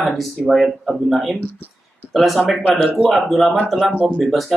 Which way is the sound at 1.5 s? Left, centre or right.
Left.